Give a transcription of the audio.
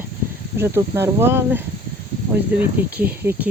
Вже тут нарвали. Ось дивіться, які.